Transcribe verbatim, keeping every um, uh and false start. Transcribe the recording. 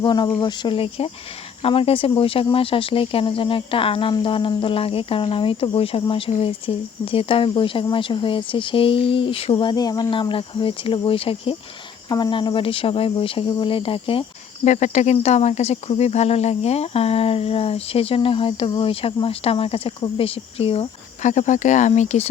নববর্ষ লেখে। আমার কাছে বৈশাখ মাস আসলেই কেন যেন একটা আনন্দ আনন্দ লাগে, কারণ আমি তো বৈশাখ মাসে হয়েছি। যেহেতু আমি বৈশাখ মাসে হয়েছি সেই সুবাদে আমার নাম রাখা হয়েছিল বৈশাখী। আমার নানু বাড়ির সবাই বৈশাখী বলে ডাকে। ব্যাপারটা কিন্তু আমার কাছে খুবই ভালো লাগে, আর সেই জন্য হয়তো বৈশাখ মাসটা আমার কাছে খুব বেশি প্রিয়। ফাঁকে ফাঁকে আমি কিছু।